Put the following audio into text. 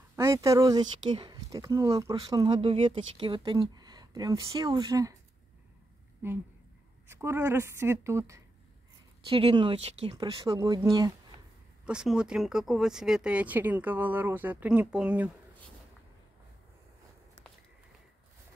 А это розочки. Втыкнула в прошлом году веточки. Вот они прям все уже скоро расцветут. Череночки прошлогодние. Посмотрим, какого цвета я черенковала розы, а то не помню.